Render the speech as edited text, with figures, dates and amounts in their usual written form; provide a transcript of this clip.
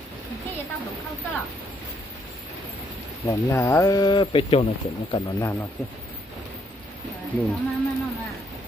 Cái gì tao đủ không sao? Là nà bây giờ nó chuyển nó cần nó nà nó chứ. Luôn.